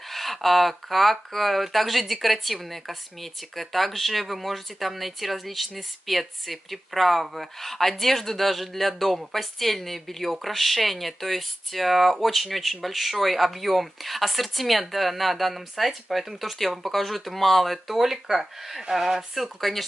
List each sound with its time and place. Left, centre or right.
0.1 s speech: centre